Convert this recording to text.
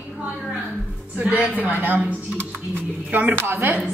So dancing right now. Do you want me to pause it?